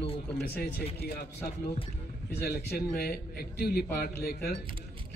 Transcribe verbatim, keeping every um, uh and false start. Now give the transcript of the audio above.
लोगों को मैसेज है कि आप सब लोग इस इलेक्शन में एक्टिवली पार्ट लेकर।